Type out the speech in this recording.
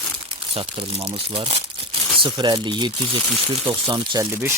Çatdırılmamız var. 050 771 93 55.